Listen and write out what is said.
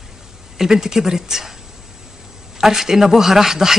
البنت كبرت، عرفت إن أبوها راح ضحية.